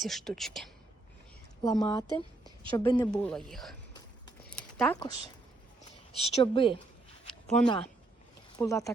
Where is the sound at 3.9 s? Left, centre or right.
Centre.